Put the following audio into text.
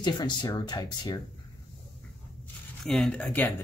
Different serotypes here. And again, the